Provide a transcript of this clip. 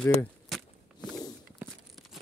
There.